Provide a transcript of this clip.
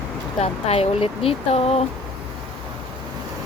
Daan tayo ulit dito.